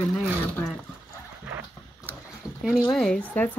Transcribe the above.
And there, but anyways, that's